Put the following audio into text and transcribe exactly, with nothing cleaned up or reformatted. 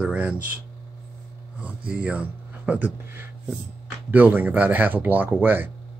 Ends of the, um, of the building about a half a block away.